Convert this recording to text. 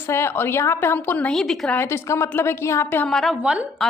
है और यहाँ पे हमको नहीं दिख रहा है, तो इसका मतलब है कि यहाँ पे हमारा 1।